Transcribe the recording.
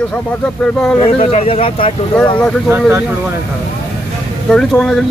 सब आके पेड़ पर लकड़ी तोड़ने के लिए।